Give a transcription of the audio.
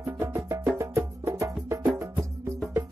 (no speech)